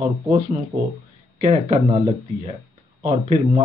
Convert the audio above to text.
और कोस्मो को कै करना लगती है और फिर।